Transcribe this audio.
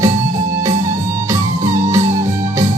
(no speech)